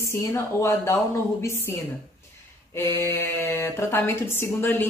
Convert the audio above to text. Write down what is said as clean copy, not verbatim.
Ou a daunorubicina. Tratamento de segunda linha.